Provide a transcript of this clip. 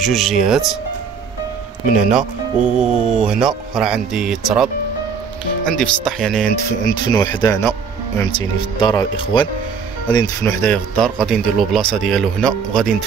جوج جهات من هنا وهنا. راه عندي التراب عندي في السطح، يعني ندفنو حدانا، فهمتيني، في الدار الاخوان. غادي ندفنو حدايا في الدار، غادي ندير له بلاصة ديالو هنا وغادي.